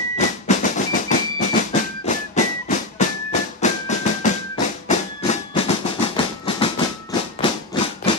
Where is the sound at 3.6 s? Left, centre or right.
Left.